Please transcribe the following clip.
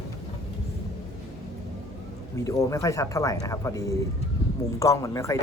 วิดีโอไม่ค่อยชัดเท่าไหร่นะครับ พอดีมุมกล้องมันไม่ค่อย